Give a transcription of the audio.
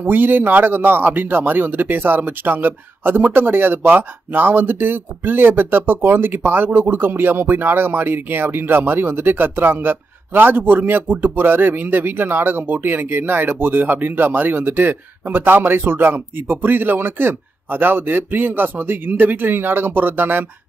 உயிரே நாடகம் தான் அப்படின்ற மாதிரி வந்துட்டு பேச ஆரம்பிச்சுட்டாங்க. அது மட்டும் கிடையாதுப்பா, நான் வந்துட்டு பிள்ளைய பெத்தப்ப குழந்தைக்கு பால் கூட கொடுக்க முடியாம போய் நாடகம் ஆடி இருக்கேன் அப்படின்ற மாதிரி வந்துட்டு கத்துறாங்க. ராஜு பொறுமையா கூட்டு போறாரு. இந்த வீட்டுல நாடகம் போட்டு எனக்கு என்ன ஆயிட போகுது அப்படின்ற மாதிரி வந்துட்டு நம்ம தாமரை சொல்றாங்க. இப்ப புரியுதுல உனக்கு? அதாவது பிரியங்கா சொன்னது இந்த வீட்டுல நீ நாடகம் போடுறது தானே,